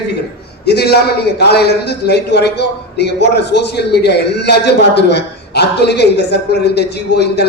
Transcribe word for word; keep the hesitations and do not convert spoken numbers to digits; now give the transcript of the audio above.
கேள்விகள். இது இல்லாம நீங்க காலையில இருந்து நைட்டு வரைக்கும் நீங்க போடுற சோசியல் மீடியா எல்லாத்தையும் பார்த்துருவேன். அத்தனைக்கும் இந்த சர்க்குலர், இந்த ஜிஓ, இந்த.